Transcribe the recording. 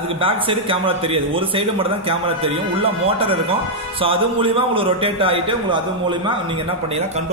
அதுக்கு back side camera தெரியாது, ஒரு சைடு மட்டும் தான் கேமரா தெரியும். உள்ள மோட்டார் இருக்கும். ஸோ அது மூலியமா உங்களுக்கு ரொட்டேட் ஆகிட்டு உங்களுக்கு அது மூலியமா நீங்கள் என்ன பண்ணிக்கலாம், கண்ட்ரோல்.